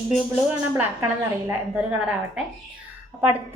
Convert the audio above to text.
Blue ആണോ black ആണെന്ന് അറിയില്ല, എന്തൊരു കളറാവട്ടെ. അപ്പോൾ അടുത്ത.